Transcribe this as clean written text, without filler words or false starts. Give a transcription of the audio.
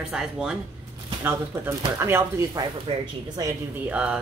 Size 1, and I'll just put them for, I mean, I'll do these probably for very cheap, just like I do the